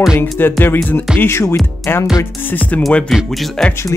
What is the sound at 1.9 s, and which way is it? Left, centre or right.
Speech, left.